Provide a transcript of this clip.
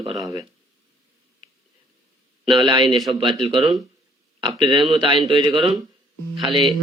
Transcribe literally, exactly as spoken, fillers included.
করা হবে। নাহলে আইন এসব বাতিল করুন, আপনি মতো আইন তৈরি করুন খালি।